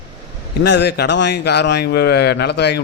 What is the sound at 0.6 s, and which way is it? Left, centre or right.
A man's voice, left.